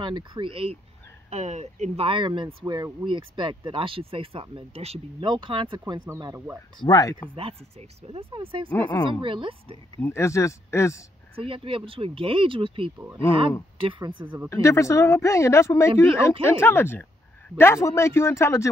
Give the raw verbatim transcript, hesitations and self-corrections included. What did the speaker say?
Trying to create uh, environments where we expect that I should say something and there should be no consequence no matter what. Right. Because that's a safe space. That's not a safe space. It's Mm-mm. unrealistic. It's just, it's... So you have to be able to engage with people and mm. have differences of opinion. Differences of opinion. That's what make you in- okay. intelligent. That's But yeah. what make you intelligent.